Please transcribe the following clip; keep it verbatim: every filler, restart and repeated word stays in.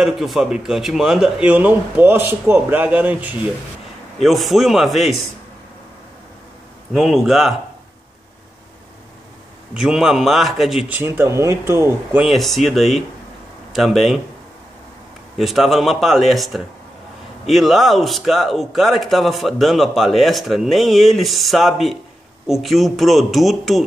O que o fabricante manda, eu não posso cobrar garantia. Eu fui uma vez num lugar de uma marca de tinta muito conhecida aí também. Eu estava numa palestra e lá os ca-, o cara que estava dando a palestra, nem ele sabe o que o produto.